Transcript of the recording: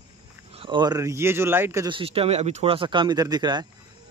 और ये जो लाइट का जो सिस्टम है अभी थोड़ा सा कम इधर दिख रहा है।